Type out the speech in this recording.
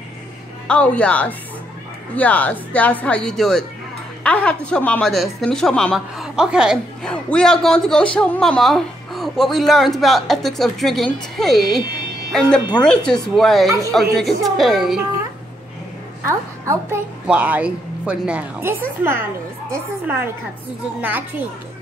Oh, yes. Yes, that's how you do it. I have to show Mama this. Let me show Mama. Okay, we are going to go show Mama what we learned about ethics of drinking tea and the British way of drinking tea. I'll pay. Bye for now. This is Mommy's. This is Mommy cup. So do not drink it.